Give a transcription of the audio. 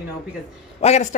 You know, because Well, I got to start.